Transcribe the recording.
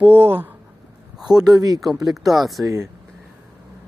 По ходовій комплектації.